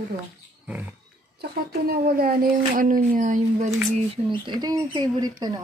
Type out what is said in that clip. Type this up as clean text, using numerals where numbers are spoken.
Tsaka ito na wala na yung ano niya, yung variegation nito. Ito yung favorite ko na.